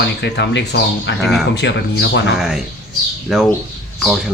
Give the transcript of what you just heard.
นี่เคยทำเลขซองอาจจะมีความเชื่อแบบนี้นะพ่อเนาะ ใช่ แล้วกองฉ